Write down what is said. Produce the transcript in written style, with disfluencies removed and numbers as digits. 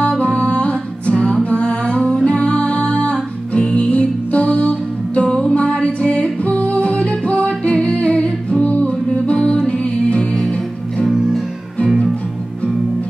হাওয়া থামাও না, নিত্য তোমার যে ফুল ফোটে ফুল বনে।